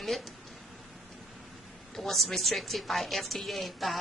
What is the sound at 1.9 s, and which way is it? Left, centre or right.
A woman's voice, centre.